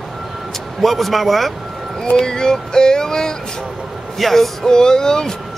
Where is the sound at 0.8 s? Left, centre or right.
Centre.